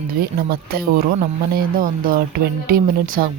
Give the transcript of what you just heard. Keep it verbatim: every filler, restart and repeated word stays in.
ಬಂದ್ವಿ. ನಮ್ಮ ಅತ್ತೆ ಊರು. ನಮ್ಮ ಮನೆಯಿಂದ ಒಂದು ಟ್ವೆಂಟಿ ಮಿನಿಟ್ಸ್.